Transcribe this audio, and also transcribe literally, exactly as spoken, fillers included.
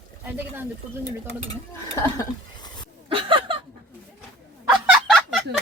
잘 되긴 하는데 조준율이 떨어지네.